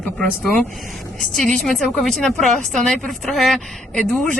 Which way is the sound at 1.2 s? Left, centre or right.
Centre.